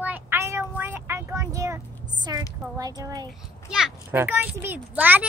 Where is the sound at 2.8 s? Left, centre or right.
Centre.